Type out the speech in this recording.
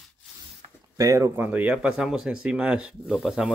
Pero cuando ya pasamos encima, lo pasamos.